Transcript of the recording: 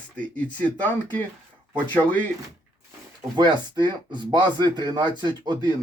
І ці танки почали вести з бази 13-1.